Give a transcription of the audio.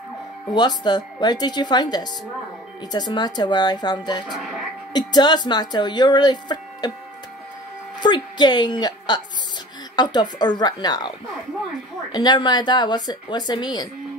Where did you find this? It doesn't matter where I found it. It does matter. You're really freaking us out of right now. And never mind that, what's it mean?